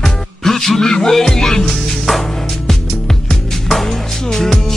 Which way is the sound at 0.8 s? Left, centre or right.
Left.